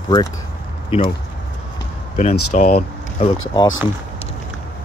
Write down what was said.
Brick, you know, been installed. That looks awesome.